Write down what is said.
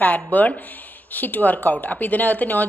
Fat burn, HIIT workout. അപ്പോൾ ഇതിനകത്ത് no.